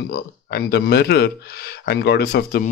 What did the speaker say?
and the mirror and goddess of the